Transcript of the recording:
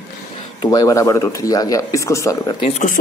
तो y बराबर तो 3 आ गया। इसको सॉल्व करते हैं। इसको।